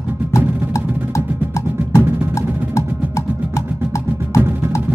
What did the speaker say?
(no speech)